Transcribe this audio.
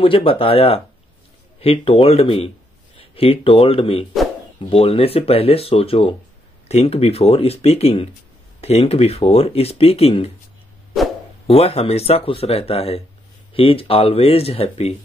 मुझे बताया। He told me. He told me. बोलने से पहले सोचो। Think before speaking. Think before speaking. वह हमेशा खुश रहता है। He is always happy.